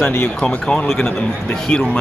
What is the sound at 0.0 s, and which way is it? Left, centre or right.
Speech, left.